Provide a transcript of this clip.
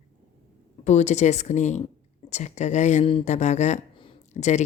పూజ చేసుకుని చక్కగా ఎంత బాగా జరిగి.